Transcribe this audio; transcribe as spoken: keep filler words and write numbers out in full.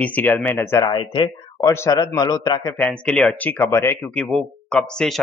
Serial में नजर आए थे। और शरद मल्होत्रा के फैंस के लिए अच्छी खबर है क्योंकि वो कब से।